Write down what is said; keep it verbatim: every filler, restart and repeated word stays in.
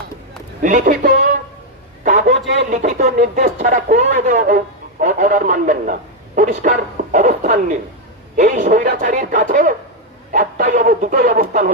লিখিত কাগজে লিখিত নির্দেশ ছাড়া কোনো অর্ডার মানবেন না। পরিষ্কার অবস্থান নিন। এই স্বৈরাচারীর কাছে একটাই দুটোই অবস্থান।